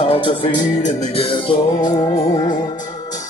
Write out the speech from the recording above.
To feed in the ghetto.